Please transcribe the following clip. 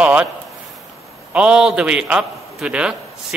All the way up to the